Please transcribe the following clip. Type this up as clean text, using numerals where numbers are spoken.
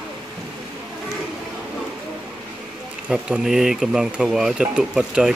ครับตอนนี้กำลังถวายจตุปัจจัย